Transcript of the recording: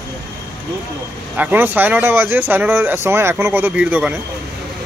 এখনও 9:30 বাজে, 9:30টার সময় এখনও কত ভিড় দোকানে।